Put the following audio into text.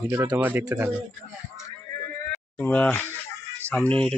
ভিডিওটা তোমরা দেখতে থাকো। তোমরা সামনে।